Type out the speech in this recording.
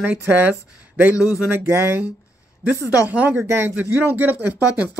Their test. They losing a game. This is the Hunger Games. If you don't get up and fucking